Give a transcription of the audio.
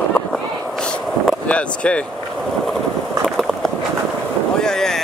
Yeah, it's K. Oh yeah.